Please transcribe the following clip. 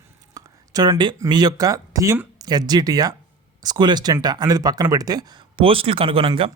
చూడండి, మీ యొక్క theme ఎస్జిటియా school అసిస్టెంటా అనేది పక్కన పెడితే పోస్టులకు అనుగుణంగా.